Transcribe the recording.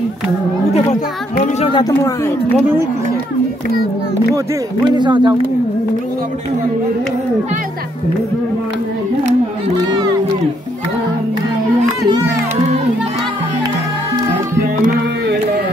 उता बस, मम्मीसँग जा त, म आएँ। मम्मी उही पछि। म दे, बहिनीसँग जाऊ।